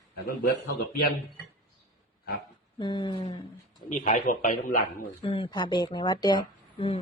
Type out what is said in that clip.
แต่มันเบิดเท่ากับเปลี่ยน ครับ อืม มีขายทั่วไปน้ำหลัง อืมผ้าเบรกในวัดเดียว